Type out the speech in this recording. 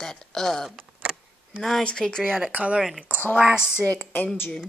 That up. Nice patriotic color and classic engine.